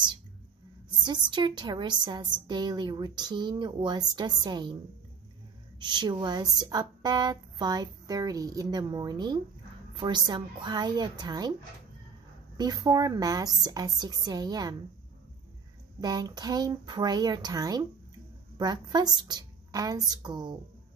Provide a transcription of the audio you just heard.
Sister Teresa's daily routine was the same. She was up at 5:30 in the morning for some quiet time before Mass at 6 a.m. Then came prayer time, breakfast, and school.